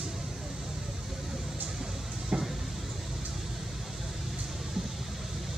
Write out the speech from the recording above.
(no speech)